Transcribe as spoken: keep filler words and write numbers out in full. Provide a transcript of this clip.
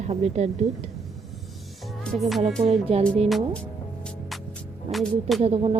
Half litre দুধ। এটাকে ভালো করে জাল দিয়ে নেবো, মানে দুধটা যতক্ষণ না।